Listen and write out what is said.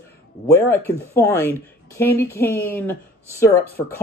Where I can find candy cane syrups for